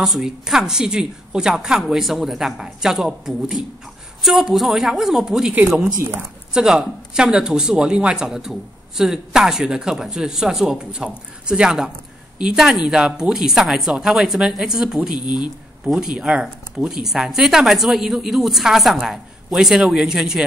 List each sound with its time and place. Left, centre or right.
0.0 s speech: centre
15.1 s speech: left
15.8 s speech: centre